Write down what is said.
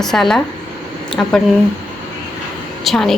मसाला आपण छान.